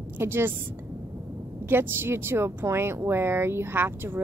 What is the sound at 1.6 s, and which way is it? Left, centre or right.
Speech, right.